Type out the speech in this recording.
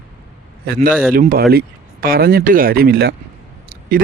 എന്തായാലും പാളി, പറഞ്ഞിട്ട് കാര്യമില്ല.